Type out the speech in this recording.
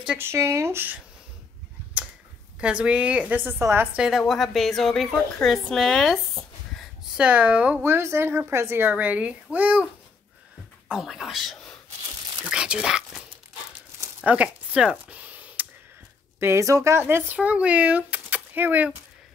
Exchange. Because this is the last day that we'll have Basil before Christmas. So, Woo's in her prezzie already. Woo! Oh my gosh. You can't do that. Okay, so Basil got this for Woo. Here, Woo.